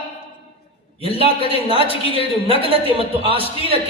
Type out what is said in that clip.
ಎಲ್ಲಾ ಕಡೆ ನಾಚಿಕೆಗೇಡು, ನಗ್ನತೆ ಮತ್ತು ಅಶ್ಲೀಲ.